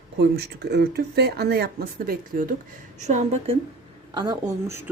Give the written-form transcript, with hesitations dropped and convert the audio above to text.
Koymuştuk örtüp ve ana yapmasını bekliyorduk. Şu an bakın ana olmuştu.